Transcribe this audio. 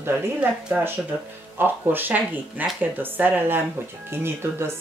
A lélektársadat, akkor segít neked a szerelem, hogyha kinyitod a